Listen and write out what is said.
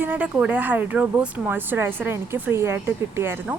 ഇതിന്റെ കൂടെ hydro boost moisturiser എനിക്ക് ഫ്രീ ആയിട്ട് കിട്ടിയായിരുന്നു.